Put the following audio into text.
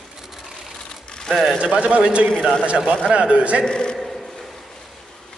네, 이제 마지막 왼쪽입니다. 다시 한번 하나, 둘, 셋.